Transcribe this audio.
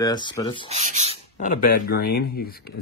This, but it's not a bad grain.